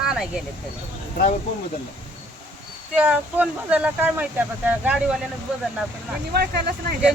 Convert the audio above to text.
आणाय गेले त्यांनी. ड्रायव्हर कोण बदलला? त्या कोण बदलला काय माहिती आता, त्या गाडीवाल्यानंच बदलला असेल ना. त्यांनी ओळखायलाच नाही.